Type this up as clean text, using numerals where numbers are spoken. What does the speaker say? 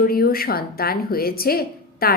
সন্তান হয়েছে তার।